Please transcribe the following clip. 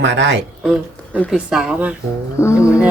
มาได้ อืมมันพี่สาวมา โอ้ ยามมื้อแล